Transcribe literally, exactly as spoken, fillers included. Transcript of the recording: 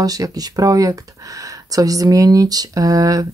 Jakiś projekt, coś zmienić.